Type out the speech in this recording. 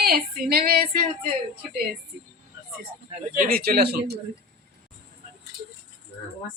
এসছি, নেমে এসে হচ্ছে ছুটে এসছি। দিদি চলে আসুন।